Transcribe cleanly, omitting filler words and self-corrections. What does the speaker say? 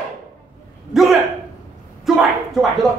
Đưa lên. Chụp ảnh cho tôi.